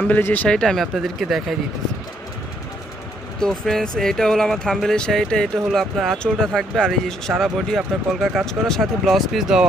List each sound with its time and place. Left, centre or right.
0.5 s speech: centre
0.9 s speech: centre
3.3 s speech: centre